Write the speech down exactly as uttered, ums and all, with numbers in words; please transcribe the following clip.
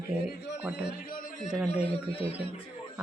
കയറി കോട്ട ഇത് കണ്ടു കഴിഞ്ഞപ്പോഴത്തേക്കും.